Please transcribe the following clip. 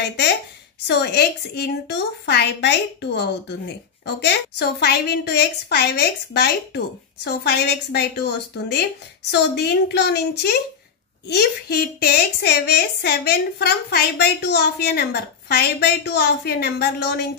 అయితే so x into 5 by 2 అవుతుంది. Okay, so 5 into x 5x by 2, so 5x by 2 వస్తుంది. So దీంట్లో నుంచి if he takes away 7 from 5 by 2 of a number, 5 by 2 of a నెంబర్లో నుంచి.